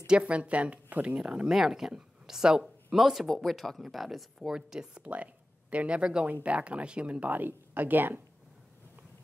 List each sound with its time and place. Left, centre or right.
0.0 s speech: centre
1.5 s speech: centre
4.6 s speech: centre
5.1 s speech: right